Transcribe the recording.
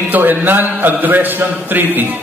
Into a non-aggression treaty.